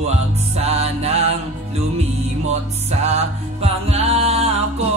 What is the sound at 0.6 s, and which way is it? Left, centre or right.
Music, centre.